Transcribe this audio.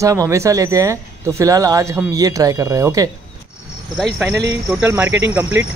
हम हमेशा लेते हैं, तो फिलहाल आज हम ये ट्राई कर रहे हैं। ओके, तो guys finally total marketing complete.